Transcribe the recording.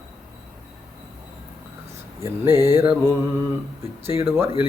எந்நேரமும் பிச்சையிடுவார்.